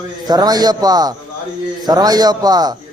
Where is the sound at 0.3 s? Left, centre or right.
Centre.